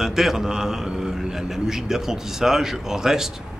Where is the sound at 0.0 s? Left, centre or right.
Centre.